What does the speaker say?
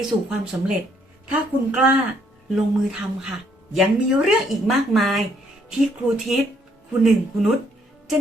สู่ความสำเร็จ ถ้าคุณกล้าลงมือทำค่ะ ยังมีเรื่องอีกมากมาย ที่ครูทิพย์ครูหนึ่งครูนุชจะ